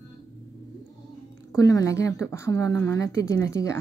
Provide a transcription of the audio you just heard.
كل ما العجينة بتبقى خمرانة معانا بتدي نتيجة.